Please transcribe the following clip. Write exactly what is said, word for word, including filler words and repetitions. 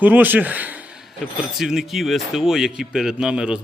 Хороших працівників С Т О, які перед нами.